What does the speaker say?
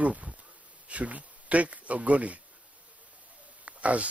Group should take Ogoni as